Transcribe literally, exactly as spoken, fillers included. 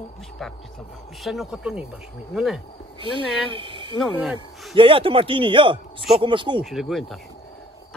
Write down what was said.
Veç pak ti thëmë, se nuk të një bashkë. Në ne. Në ne. Në ne. Ja, ja, të Martini, ja, s'ka ku më shku. Që regojnë tash.